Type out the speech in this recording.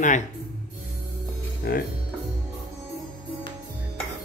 Này. Đấy.